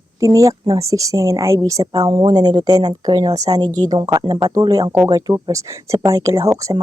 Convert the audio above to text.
Tiniyak ng 69 IB sa pangunguna ni Lieutenant Colonel Sonny G. Dungca na patuloy ang Cougar Troopers sa pakikilahok sa